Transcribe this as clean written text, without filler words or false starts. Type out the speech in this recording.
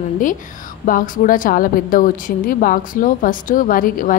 Box కూడా చాలా పెద్దగా వచ్చింది. బాక్స్లో ఫస్ట్ వరి